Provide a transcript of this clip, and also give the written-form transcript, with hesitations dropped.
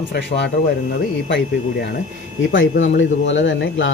Fresh water വരുന്നത് ഈ പൈപ്പിൽ കൂടിയാണ്. ഈ പൈപ്പ് നമ്മൾ ഇതുപോലെ തന്നെ.